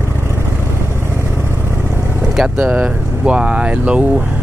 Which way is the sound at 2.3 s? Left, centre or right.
Centre.